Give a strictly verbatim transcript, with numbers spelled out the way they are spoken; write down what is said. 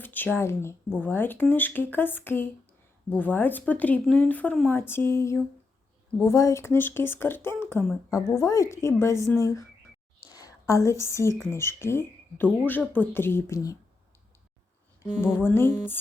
Навчальні, бувають книжки-казки, бувають з потрібною інформацією. Бувають книжки з картинками, а бувають і без них. Але всі книжки дуже потрібні, бо вони.